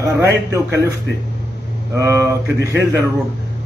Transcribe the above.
هغه رایټ دی او که لیفټ دی، که د خیل دره روډ.